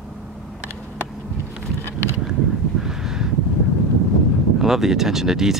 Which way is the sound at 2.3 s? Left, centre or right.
Centre.